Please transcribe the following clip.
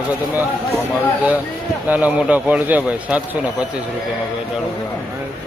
તમે માલ છે, નાના મોટા ફળ છે ભાઈ, 725 રૂપિયામાં વેચાણું છે.